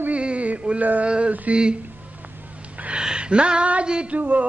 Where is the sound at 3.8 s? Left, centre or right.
Right.